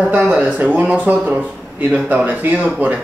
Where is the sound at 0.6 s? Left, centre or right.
Right.